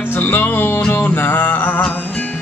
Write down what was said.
Alone all night.